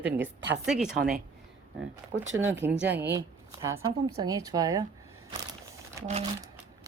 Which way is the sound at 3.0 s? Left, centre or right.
Centre.